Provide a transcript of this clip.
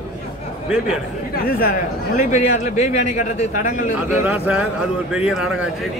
Baby அணை இது sir, முல்லை பெரியாறுல baby அணை கட்டுறதுக்கு தடங்கள் அதுதான் சார், அது ஒரு பெரிய நாடகம் ஆச்சு.